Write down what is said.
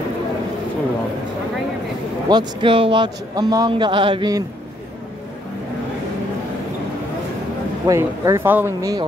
Let's go watch a manga, I mean. Wait, are you following me or?